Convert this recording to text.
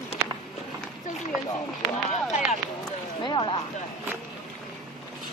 这是原住民吗？泰雅族的。没有啦。对。